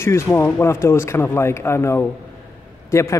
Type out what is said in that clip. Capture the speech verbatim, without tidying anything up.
Choose one, one of those kind of like, I don't know, they're.